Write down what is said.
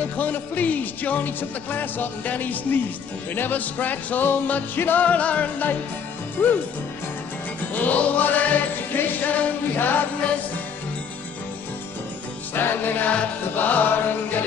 Kind of fleas, Johnny took the glass up and down he sneezed. We never scratched so much in all our life. Woo. Oh, what education we have missed. Standing at the bar and getting